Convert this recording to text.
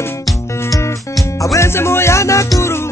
Abwensemo ya Nakuru.